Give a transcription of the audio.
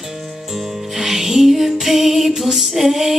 I hear people say.